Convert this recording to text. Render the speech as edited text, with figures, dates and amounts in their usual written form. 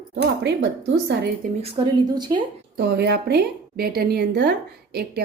તો આપણે બધું જ સારી રીતે મિક્સ કરી લીધું છે. તો હવે આપણે બેટરની અંદર એક